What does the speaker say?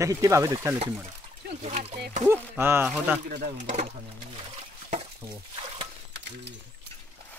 Te hitte babe docchale tui more? Hoda.